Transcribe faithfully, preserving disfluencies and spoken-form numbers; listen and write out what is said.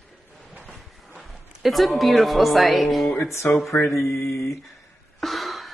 It's a beautiful sight. Oh, it's so pretty.